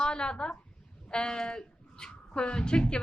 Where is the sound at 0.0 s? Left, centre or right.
Left.